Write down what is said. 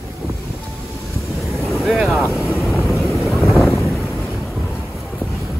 すげえな。